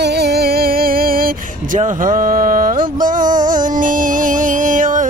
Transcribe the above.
जहाँ बानी।